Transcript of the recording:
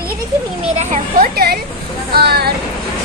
ये देखिए मेरा है होटल और।